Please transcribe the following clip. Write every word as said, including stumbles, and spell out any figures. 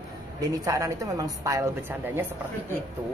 Denny Caknan itu memang style bercandanya seperti itu.